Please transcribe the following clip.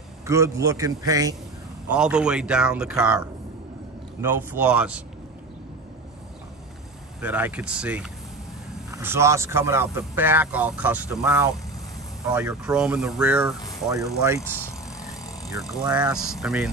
Good looking paint all the way down the car. No flaws that I could see. Exhaust coming out the back, all custom out. All your chrome in the rear, all your lights, your glass.